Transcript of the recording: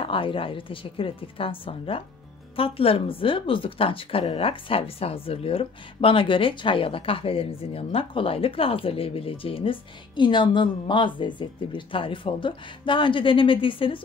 Ayrı ayrı teşekkür ettikten sonra tatlılarımızı buzluktan çıkararak servise hazırlıyorum. Bana göre çay ya da kahvelerinizin yanına kolaylıkla hazırlayabileceğiniz inanılmaz lezzetli bir tarif oldu. Daha önce denemediyseniz